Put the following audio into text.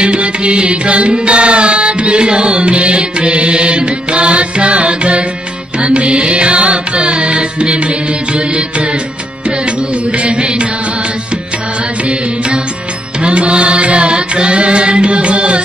की गंगा, दिलों में प्रेम का सागर, हमें आपस में मिलजुल कर प्रभु रहना सिखा देना। हमारा कर्म हो।